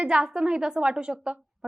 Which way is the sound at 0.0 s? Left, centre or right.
Centre.